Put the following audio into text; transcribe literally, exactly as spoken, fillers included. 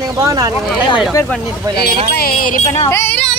Repair பண்ணிட்டு போயிடலாம்.